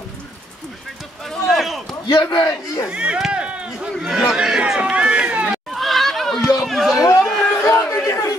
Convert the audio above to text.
Jebej! O ja mu.